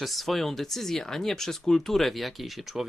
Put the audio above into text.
Przez swoją decyzję, a nie przez kulturę, w jakiej się człowiek.